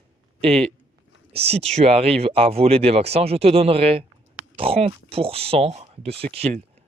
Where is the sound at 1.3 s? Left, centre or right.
Right.